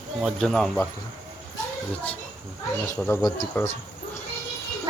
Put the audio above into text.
હું જણાવવાનું બાકી છે. ઉમેશ બધા ગતિ કરે છે.